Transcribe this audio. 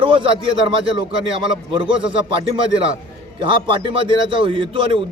सर्व जातीय धर्माच्या लोकांनी आम्हाला भरघोस असा पाठिंबा दिला. हा पाठिंबा देण्याचा हेतू आणि